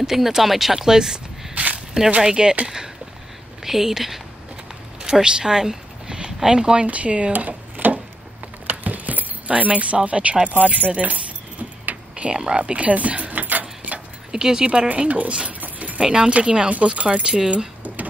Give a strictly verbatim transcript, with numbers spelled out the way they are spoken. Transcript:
One thing that's on my checklist whenever I get paid first time, I'm going to buy myself a tripod for this camera because it gives you better angles. Right now I'm taking my uncle's car to